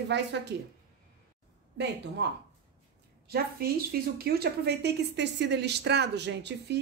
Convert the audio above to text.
Vai isso aqui. Bem, turma, ó. Já fiz o quilt, aproveitei que esse tecido é listrado, gente, e